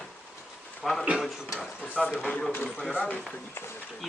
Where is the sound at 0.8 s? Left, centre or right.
Centre.